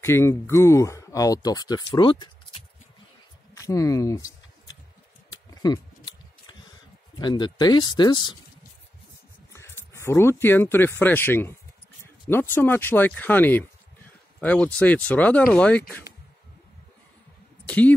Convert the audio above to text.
Goo out of the fruit. And the taste is fruity and refreshing. Not so much like honey. I would say it's rather like kiwi.